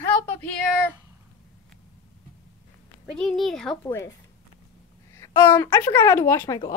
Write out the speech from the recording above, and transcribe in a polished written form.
Help up here. What do you need help with? I forgot how to wash my gloves.